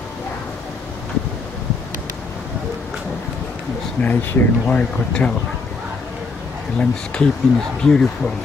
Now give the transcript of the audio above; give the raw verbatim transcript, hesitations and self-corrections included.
It's nice here in Warwick Hotel. The landscaping is beautiful.